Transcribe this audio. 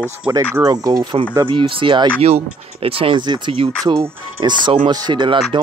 Where that girl go from WCIU, they changed it to U2, and so much shit that I don't.